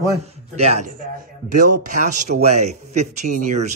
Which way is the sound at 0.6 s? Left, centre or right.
Right.